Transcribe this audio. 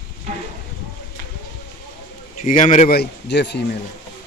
ठीक है मेरे भाई, ये फीमेल है।